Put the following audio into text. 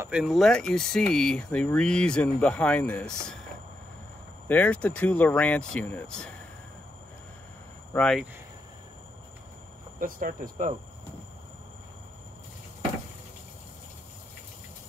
And let you see the reason behind this. There's the two Lowrance units, right? Let's start this boat.